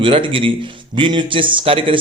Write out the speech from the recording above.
विराटगिरी, बी न्यूजचे कार्यकारी.